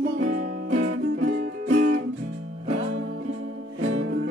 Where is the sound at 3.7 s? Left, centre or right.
Right.